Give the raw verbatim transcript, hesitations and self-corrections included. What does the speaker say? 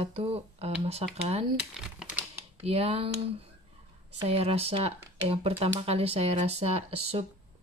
Satu uh, masakan yang saya rasa, yang pertama kali saya rasa sup.